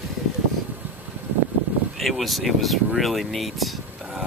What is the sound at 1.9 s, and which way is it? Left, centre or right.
Speech, centre.